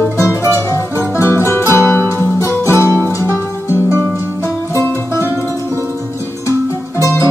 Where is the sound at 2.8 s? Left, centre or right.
Right.